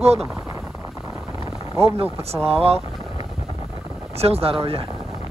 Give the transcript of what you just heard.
Годом! Обнял, поцеловал. Всем здоровья!